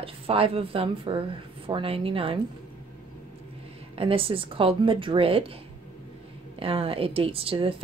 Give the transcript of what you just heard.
Five of them for $4.99. And this is called Madrid. It dates to the